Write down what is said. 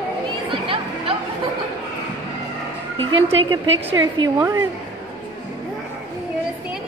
He's like, no, no. You can take a picture if you want. You want to stand?